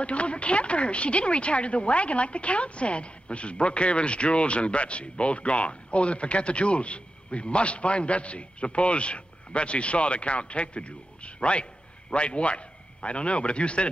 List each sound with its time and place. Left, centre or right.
0.0 s a man's voice: left